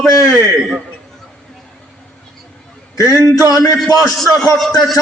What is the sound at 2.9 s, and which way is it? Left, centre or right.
A man's voice, left.